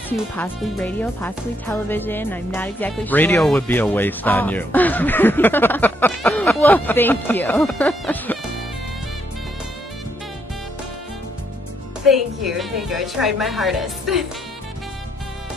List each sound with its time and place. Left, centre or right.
0.4 s speech: centre
12.1 s speech: centre